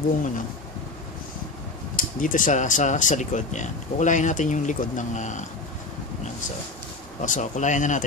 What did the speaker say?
Buong ano dito sa likod yan. Kukulayan natin yung likod ng ano, so kulayan na natin.